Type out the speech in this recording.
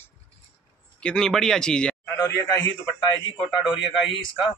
कितनी बढ़िया चीज है। कोटा डोरिया का ही दुपट्टा है जी, कोटा डोरिया का ही इसका।